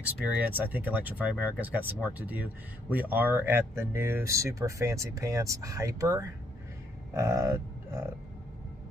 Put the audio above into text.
Experience. I think Electrify America's got some work to do. We are at the new Super Fancy Pants Hyper.